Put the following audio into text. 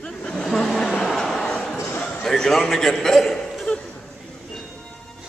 They can only get better.